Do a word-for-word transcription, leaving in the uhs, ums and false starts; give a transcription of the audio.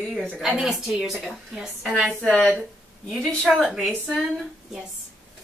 Years ago. I think it's two years ago, yes. And I said, you do Charlotte Mason? Yes.